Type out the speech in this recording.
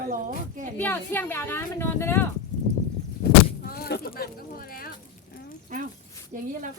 เปรี้ยวเที่ยงไปเอาน้ำมันนอนไปแล้ว พอ10 บาทก็พอแล้ว เอาอย่างนี้เรา